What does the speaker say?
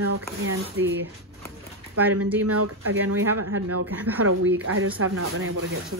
Milk and the vitamin D milk. Again, we haven't had milk in about a week. I just have not been able to get to